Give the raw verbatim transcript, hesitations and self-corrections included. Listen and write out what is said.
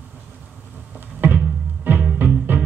(no speech)